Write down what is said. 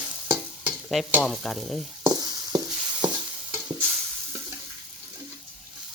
ใส่พร้อมกันเลย